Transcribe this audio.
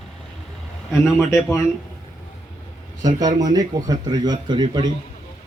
એના માટે પણ સરકારમાં અનેક વખત રજૂઆત કરવી પડી.